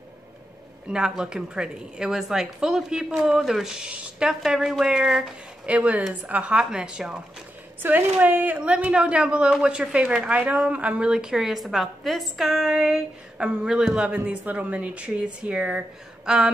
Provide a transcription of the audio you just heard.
Not looking pretty. It was like full of people. There was stuff everywhere. It was a hot mess, y'all. So anyway, let me know down below what's your favorite item. I'm really curious about this guy. I'm really loving these little mini trees here.